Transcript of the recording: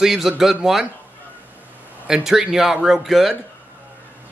Steve's a good one and treating y'all real good.